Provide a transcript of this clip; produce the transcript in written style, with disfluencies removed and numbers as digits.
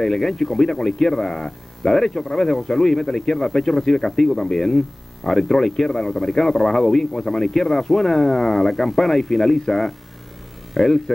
El gancho y combina con la izquierda. La derecha otra vez de José Luis, mete a la izquierda al pecho, recibe castigo también. Ahora entró a la izquierda el norteamericano, ha trabajado bien con esa mano izquierda. Suena la campana y finaliza el